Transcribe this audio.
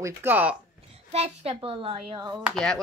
We've got vegetable oil. Yeah,